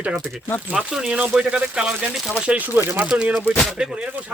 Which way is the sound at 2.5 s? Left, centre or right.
Right.